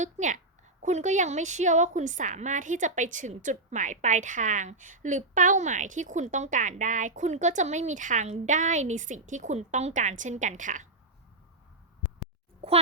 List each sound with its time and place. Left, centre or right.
0.0 s a woman's voice: right